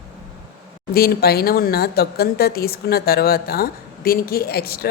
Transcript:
దీనిపైన ఉన్న తొక్కంతా తీసుకున్న తర్వాత దీనికి ఎక్స్ట్రా.